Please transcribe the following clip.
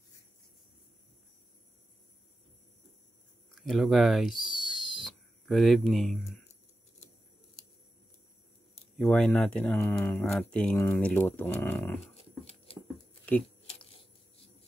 Hello guys, good evening. Iwain natin ang ating nilutong cake.